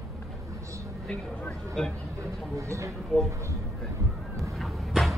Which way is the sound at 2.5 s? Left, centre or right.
Right.